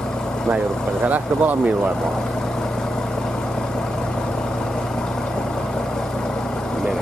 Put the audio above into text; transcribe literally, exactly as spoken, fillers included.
Näin rupeaa se lähtö valmiin olemaan.